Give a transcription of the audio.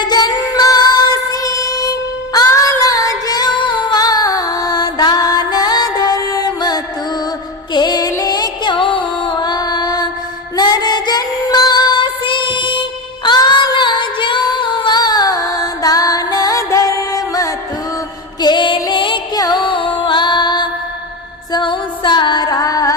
जन्मासी आला जेव्हा, दान धर्म तू केले केव्हा. नर जन्मासी आला जेव्हा, दान धर्म तू केले केव्हा. संसारा.